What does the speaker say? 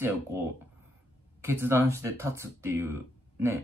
生をこう、決断して立つっていうね。